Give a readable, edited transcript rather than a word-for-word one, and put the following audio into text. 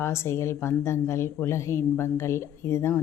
ஆசைகள், பந்தங்கள், உலக இன்பங்கள் இதுதான்.